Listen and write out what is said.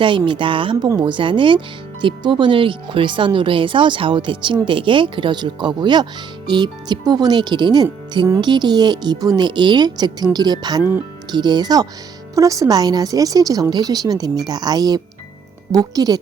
모자입니다. 한복 모자는 뒷부분을 골선으로 해서 좌우 대칭되게 그려줄 거고요. 이 뒷부분의 길이는 등 길이의 2분의 1, 즉 등 길이의 반 길이에서 플러스 마이너스 1cm 정도 해주시면 됩니다. 아이의 목 길이에